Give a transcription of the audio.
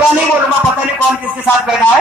नहीं बोलूंगा, पता नहीं कौन किसके साथ बैठा है।